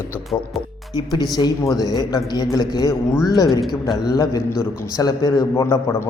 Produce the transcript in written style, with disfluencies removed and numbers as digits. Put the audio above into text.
எடுத்துப்போம். இப்படி செய்யும்போது எங்களுக்கு உள்ள வரைக்கும் நல்லா வெந்திருக்கும். சில பேர் போண்டா போடும்.